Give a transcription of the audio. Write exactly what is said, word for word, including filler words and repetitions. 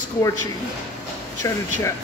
Scorching cheddar check.